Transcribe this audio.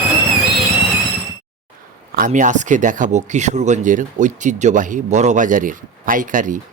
আমি আজকে দেখাবো কিশোরগঞ্জের ঐতিহ্যবাহী বড় বাজারের পাইকারি।